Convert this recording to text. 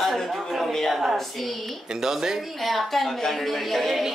Lo estuvimos mirando. Sí. ¿En dónde? Acá en el mercadito.